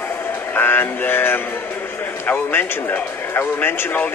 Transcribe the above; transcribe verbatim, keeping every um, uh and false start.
And um, I will mention that. I will mention all.